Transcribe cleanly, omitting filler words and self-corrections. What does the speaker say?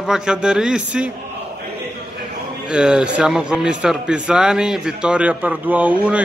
Vacca Derisi, siamo con mister Pisani, vittoria per 2-1.